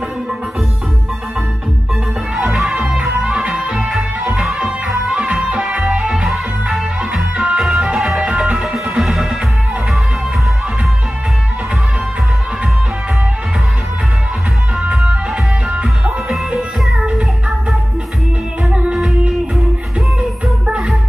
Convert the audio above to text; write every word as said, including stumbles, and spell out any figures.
ओ मेरी शाम अवध से आए हैं, मेरी सुबह।